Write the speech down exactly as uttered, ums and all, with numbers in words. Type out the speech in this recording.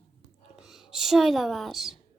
Şöyle var.